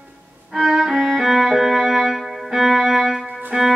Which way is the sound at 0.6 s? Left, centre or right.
Centre.